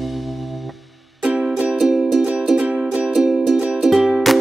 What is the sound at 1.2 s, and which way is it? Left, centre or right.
Music, centre.